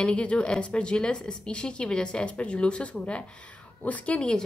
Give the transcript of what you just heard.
यानी कि जो एस्परजिलस स्पीशी की वजह से एस्परजिलोसिस हो रहा है उसके लिए।